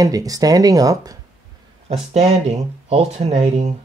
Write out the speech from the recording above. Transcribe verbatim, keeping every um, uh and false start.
Standing up, a standing alternating.